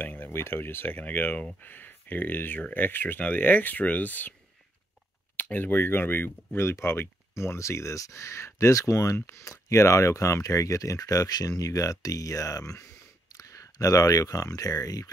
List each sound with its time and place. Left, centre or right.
0.0 s speech: left
5.3 s speech: left